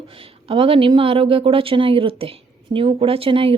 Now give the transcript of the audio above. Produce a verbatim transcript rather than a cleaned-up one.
ಆವಾಗ ನಿಮ್ಮ ಆರೋಗ್ಯ ಕೂಡ ಚೆನ್ನಾಗಿರುತ್ತೆ, ನೀವು ಕೂಡ ಚೆನ್ನಾಗಿ.